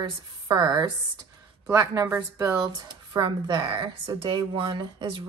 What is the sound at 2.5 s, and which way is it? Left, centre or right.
Speech, right.